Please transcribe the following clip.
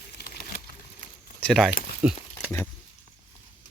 เสียดาย นะครับ